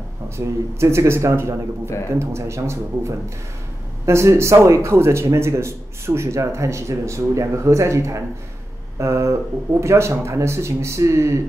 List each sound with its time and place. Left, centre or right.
0.7 s speech: right